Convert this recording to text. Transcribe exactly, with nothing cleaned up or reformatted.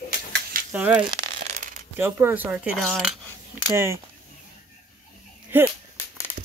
Alright. Go first, R K nine. Okay. Hit.